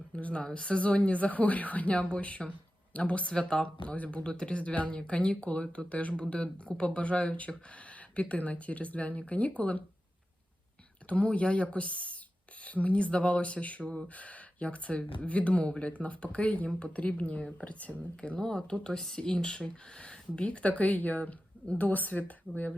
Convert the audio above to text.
Не знаю, сезонні захворювання або що, або свята. Ось будуть різдвяні канікули, то теж буде купа бажаючих піти на ті різдвяні канікули. Тому я якось, мені здавалося, що як це відмовлять, навпаки, їм потрібні працівники. Ну, а тут ось інший бік, такий досвід виявляється.